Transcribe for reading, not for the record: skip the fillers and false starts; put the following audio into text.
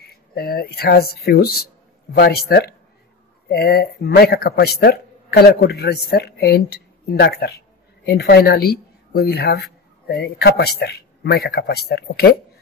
It has fuse, varistor, mica capacitor, color coded resistor and inductor. And finally we will have a capacitor, mica capacitor. Okay.